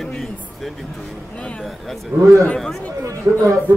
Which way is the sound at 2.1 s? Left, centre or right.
Right.